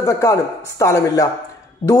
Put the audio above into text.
വെക്കാനും സ്ഥലമില്ല.